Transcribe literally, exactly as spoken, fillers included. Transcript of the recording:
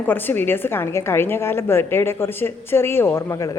കുറച്ച് വീഡിയോസ് കാണിക്കാം. കഴിഞ്ഞ കാല ബർത്ത്ഡേയുടെ കുറച്ച് ചെറിയ ഓർമ്മകൾ.